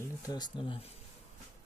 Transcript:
Тестимо.